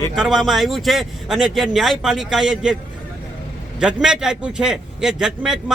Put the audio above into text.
કરવામાં આવ્યું છે અને જે ન્યાયપાલિકાએ જે જજમેન્ટ આપ્યું છે એ જજમેન્ટમાં.